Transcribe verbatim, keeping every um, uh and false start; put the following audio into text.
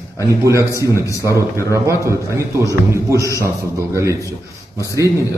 Они более активно кислород перерабатывают, они тоже, у них больше шансов к долголетию. Но средний,